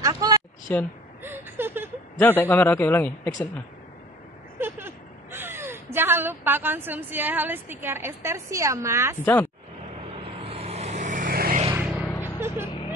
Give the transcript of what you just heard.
Aku Action. Jangan tengok kamera, oke ulangi. Action. Jangan lupa konsumsi Holistic Care Ester-C ya, Mas. Jangan.